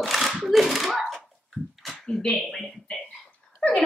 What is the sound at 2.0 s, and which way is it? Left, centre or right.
Speech, centre.